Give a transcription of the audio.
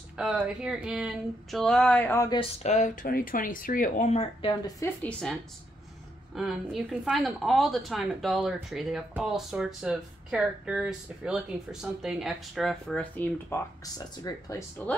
Here in July, August of 2023 at Walmart, down to 50 cents. You can find them all the time at Dollar Tree. They have all sorts of characters. If you're looking for something extra for a themed box, that's a great place to look.